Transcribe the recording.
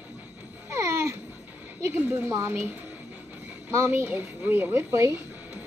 You can be Mommy. Mommy is Rhea Ripley.